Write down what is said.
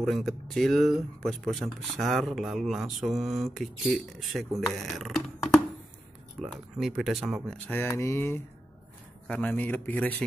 Ring kecil, bos-bosan besar, lalu langsung gigi sekunder. Ini beda sama punya saya ini, karena ini lebih racing.